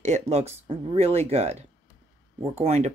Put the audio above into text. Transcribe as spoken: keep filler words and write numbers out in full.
It looks really good. We're going to